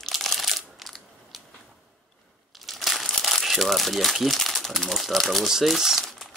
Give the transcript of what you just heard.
Deixa eu abrir aqui para mostrar para vocês.